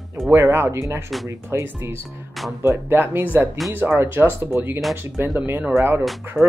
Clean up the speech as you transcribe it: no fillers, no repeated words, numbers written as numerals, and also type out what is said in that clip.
wear out, you can actually replace these. But that means that these are adjustable. You can actually bend them in or out or curve.